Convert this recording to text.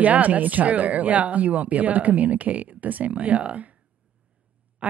Yeah, that's true. each other. Like you won't be able to communicate the same way. Yeah.